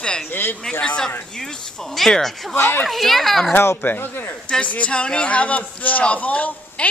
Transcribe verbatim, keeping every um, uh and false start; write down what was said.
Make yourself useful. Here. Come over here. I'm helping. Does Tony have a shovel?